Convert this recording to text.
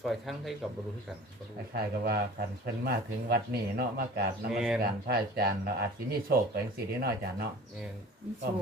ซอยทางใดก็บ่รู้คือกันบ่รู้ คล้ายๆกับว่าคันเพิ่นมาถึงวัดนี้เนาะมากราบนมัสการพระอาจารย์เราอาจสิมีโชคไปจังซี่เด้เนาะอาจารย์เนาะ แม่น มีโช